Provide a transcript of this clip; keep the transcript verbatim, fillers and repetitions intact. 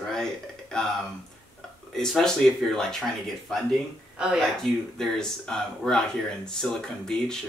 Right? Um, especially if you're like trying to get funding. Oh yeah. Like you, there's um, we're out here in Silicon Beach.